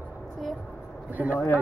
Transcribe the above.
See ya. No ei.